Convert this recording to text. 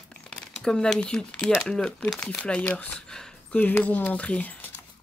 Comme d'habitude, il y a le petit flyers que je vais vous montrer.